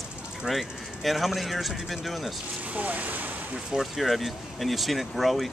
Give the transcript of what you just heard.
Great. And how many years have you been doing this? 4. Your fourth year. Have you? And you've seen it grow?